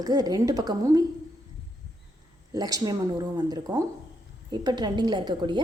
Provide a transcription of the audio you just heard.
ரெண்டு பக்கமும் லக்ஷ்மி அம்மன் உருவம் வந்திருக்கும். இப்போ ட்ரெண்டிங்கில் இருக்கக்கூடிய.